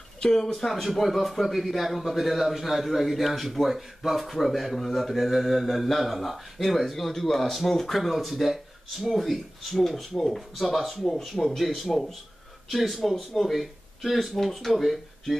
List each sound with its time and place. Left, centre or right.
0.2 s speech: left
0.7 s a man's voice: centre
8.0 s a man's voice: centre
11.1 s a man's voice: centre